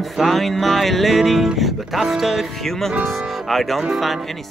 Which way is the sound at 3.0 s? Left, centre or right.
Centre.